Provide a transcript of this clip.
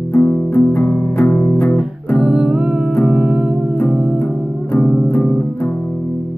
Ooh.